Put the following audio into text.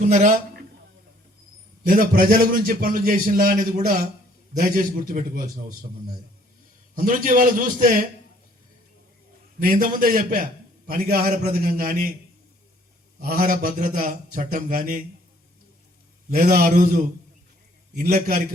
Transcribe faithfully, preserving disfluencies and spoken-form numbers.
ఉన్నారా లేదా ప్రజల గురించి పనులు చేసిందా అనేది కూడా దయచేసి గుర్తుపెట్టుకోవాల్సిన అవసరం ఉన్నది. అందునుంచి ఇవాళ చూస్తే, నేను ఇంతకుముందే చెప్పా, పనికి ఆహార పథకం కానీ, ఆహార భద్రత చట్టం కానీ, లేదా ఆ రోజు ఇండ్ల కార్యక్రమం.